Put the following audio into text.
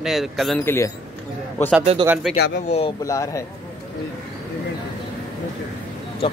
अपने कज़न के लिए। वो साथ दुकान पे क्या है, वो बुला रहा है।